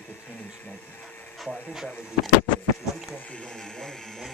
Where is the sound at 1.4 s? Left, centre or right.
Centre.